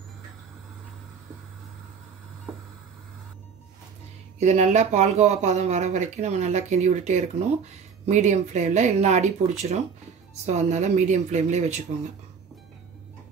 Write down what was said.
இது நல்லா பால்கோவா பதம் வர வரைக்கும் நம்ம நல்லா கிண்டி விட்டுட்டே இருக்கணும். மீடியம் ஃப்ளேமில், இல்லைன்னா அடி பிடிச்சிரும். ஸோ அதனால் மீடியம் ஃப்ளேம்லேயே வச்சுக்கோங்க.